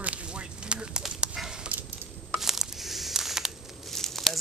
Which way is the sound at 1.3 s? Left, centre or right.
Centre.